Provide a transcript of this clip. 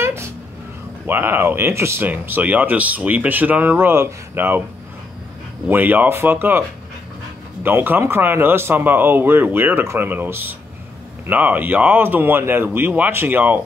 Wow, interesting. So y'all just sweeping shit under the rug. Now, when y'all fuck up, don't come crying to us talking about, oh, we're the criminals. Nah, y'all's the one that we watching y'all.